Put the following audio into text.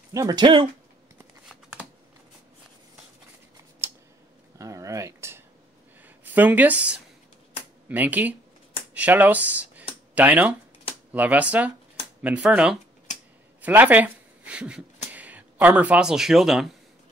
Number 2. All right. Fungus, Mankey, Shellos, Dino, Larvesta, Monferno, Fluffy, Armor Fossil Shieldon,